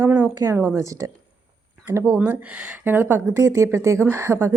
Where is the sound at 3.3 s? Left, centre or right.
Right.